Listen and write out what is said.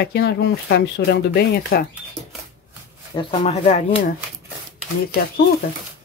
Aqui nós vamos estar misturando bem essa margarina nesse açúcar.